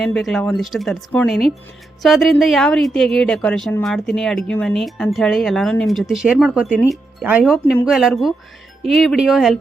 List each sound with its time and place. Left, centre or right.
0.0 s a woman's voice: centre